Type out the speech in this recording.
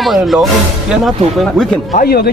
Lɔ yen athök weekend. Ayök.